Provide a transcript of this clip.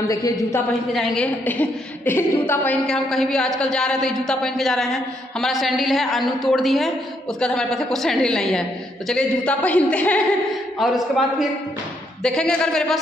हम देखिए जूता पहन के जाएंगे। जूता पहन के हम कहीं भी आजकल जा रहे हैं तो ये जूता पहन के जा रहे हैं। हमारा सैंडल है, अनु तोड़ दी है, उसके बाद हमारे पास कोई सैंडल नहीं है। तो चलिए जूता पहनते हैं और उसके बाद फिर देखेंगे अगर मेरे पास।